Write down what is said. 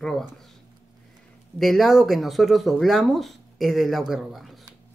Robamos. Del lado que nosotros doblamos es del lado que robamos.